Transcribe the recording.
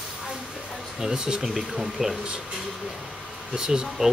Now this is going to be complex. This is